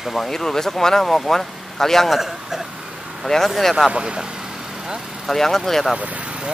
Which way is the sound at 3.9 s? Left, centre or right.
Right.